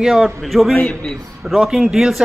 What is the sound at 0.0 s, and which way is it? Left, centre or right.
Speech, centre.